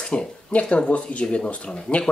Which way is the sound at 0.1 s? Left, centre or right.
Left.